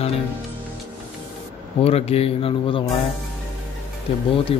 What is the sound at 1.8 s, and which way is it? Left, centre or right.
Speech, left.